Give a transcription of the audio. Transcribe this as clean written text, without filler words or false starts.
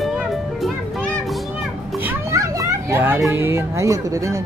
Biarin, ayo tuh dedenya.